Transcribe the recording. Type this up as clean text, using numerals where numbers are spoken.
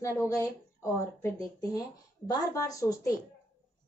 हो गए। और फिर देखते हैं, बार बार सोचते।